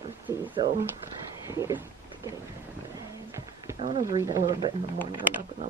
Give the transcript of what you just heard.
Let's see, so here's getting ready for bed. I want to read a little bit in the morning, I'm not gonna